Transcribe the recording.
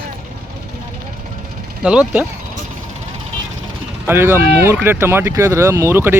40. ನಾವೀಗ ಮೂರು ಕಡೆ ಟಮಾಟಿ ಕೇಳಿದ್ರೆ ಮೂರು ಕಡೆ.